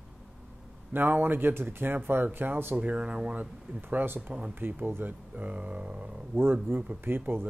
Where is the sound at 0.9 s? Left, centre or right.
Right.